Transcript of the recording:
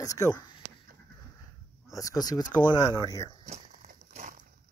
Let's go. Let's go see what's going on out here.